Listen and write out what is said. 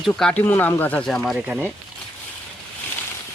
কিছু কাটিমন আম গাছ আছে আমার এখানে।